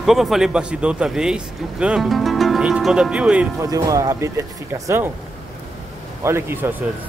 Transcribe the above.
Como eu falei bastidor outra vez, o câmbio, a gente quando abriu ele fazer uma identificação, olha aqui, senhoras e senhores.